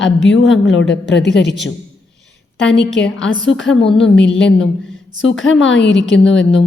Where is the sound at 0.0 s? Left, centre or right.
Left.